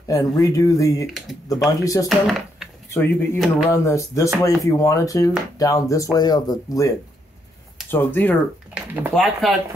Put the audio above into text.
And redo the bungee system. So you could even run this this way if you wanted to, down this way of the lid. So these are the BlackPak